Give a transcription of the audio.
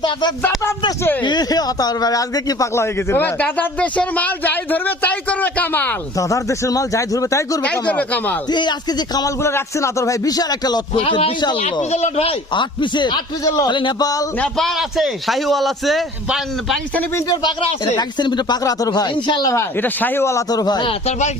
দাদার দেশে। আতর ভাই, আজকে কি পাগলা হয়ে গেছে ভাই? দাদার দেশের মাল যাই ধরবে তাই করবে কামাল। দাদার দেশের মাল যাই ধরবে তাই করবে। তাই করবে কামাল। তো এই আজকে যে কামালগুলো রাখছেন আতর ভাই, বিশাল একটা লট করেছেন, বিশাল হ্যাঁ ভাই, 8 পিসের লট ভাই। 8 পিসের। 8 পিসের লট। তাহলে নেপাল, নেপাল আছে, শাহিওয়াল আছে, পাকিস্তানি প্রিন্টের পাকড়া আছে। এটা পাকিস্তানি প্রিন্টের পাকড়া আতর ভাই। ইনশাআল্লাহ ভাই। এটা শাহিওয়াল আতর ভাই। হ্যাঁ, তার ভাই।